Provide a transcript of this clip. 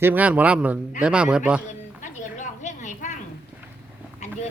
ทีมงานหมอลำนั่นได้มาเหมือนบ่ มายืนร้องเพลงให้ฟัง อันยืน